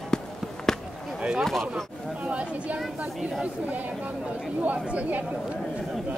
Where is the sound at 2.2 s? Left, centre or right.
Right.